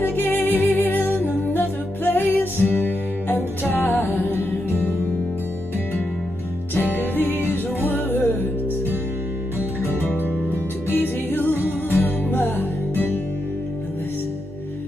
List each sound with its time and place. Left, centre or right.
0.0 s music: left
7.0 s music: left
10.9 s music: left